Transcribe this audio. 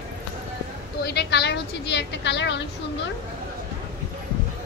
তো এটা কালার হচ্ছে যে একটা কালার অনেক সুন্দর।